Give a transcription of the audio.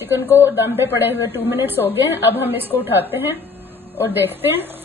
Chicken को दम पे पड़े हुए 2 मिनट्स हो गए हैं। अब हम इसको उठाते हैं और देखते हैं।